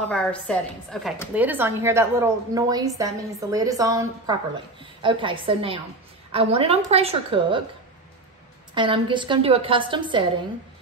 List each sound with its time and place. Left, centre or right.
0.1 s a woman's voice: centre
8.7 s speech: centre